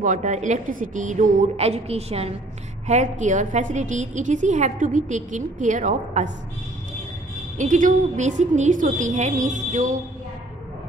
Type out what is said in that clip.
Water, electricity, road, education, health care facilities etc have to be taken care of us. इनकी जो basic needs होती है, means जो।